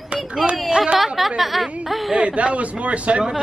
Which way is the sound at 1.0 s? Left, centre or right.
Centre.